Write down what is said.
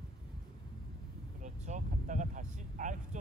그렇죠. 갔다가 다시, 아, 그쪽.